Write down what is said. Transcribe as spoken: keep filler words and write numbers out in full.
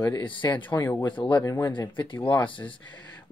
Is San Antonio with eleven wins and fifty losses.